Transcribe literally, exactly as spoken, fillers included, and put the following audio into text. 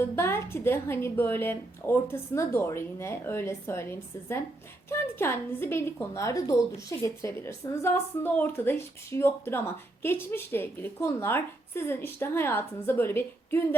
Belki de hani böyle ortasına doğru, yine öyle söyleyeyim size. Kendi kendinizi belli konularda dolduruşa getirebilirsiniz. Aslında ortada hiçbir şey yoktur ama geçmişle ilgili konular sizin işte hayatınıza böyle bir gündem